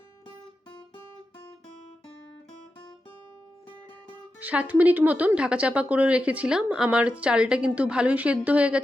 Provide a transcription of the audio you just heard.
7 minute মতন ঢাকা চাপা করে রেখেছিলাম। আমার চালটা কিন্তু ভালোই সেদ্ধ হয়ে গেছে।